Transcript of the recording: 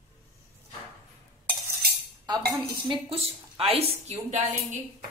अब हम इसमें कुछ आइस क्यूब डालेंगे।